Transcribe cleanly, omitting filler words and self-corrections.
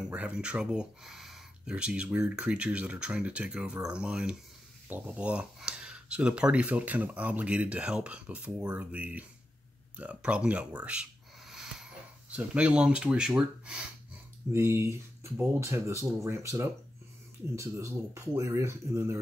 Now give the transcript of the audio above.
We're having trouble. There's these weird creatures that are trying to take over our mine, blah, blah, blah. So the party felt kind of obligated to help before the problem got worse. So to make a long story short, the kobolds have this little ramp set up into this little pool area, and then there